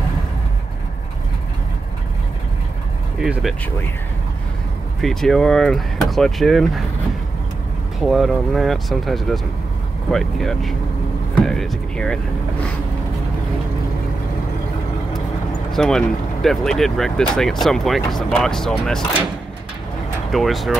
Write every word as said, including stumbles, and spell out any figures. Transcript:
It is a bit chilly. P T O on, clutch in, pull out on that. Sometimes it doesn't quite catch. There it is, you can hear it. Someone definitely did wreck this thing at some point because the box is all messed up. Doors are